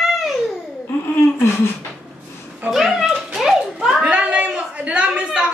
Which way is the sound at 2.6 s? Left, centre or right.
Centre.